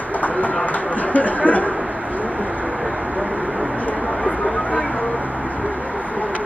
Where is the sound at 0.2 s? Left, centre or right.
Left.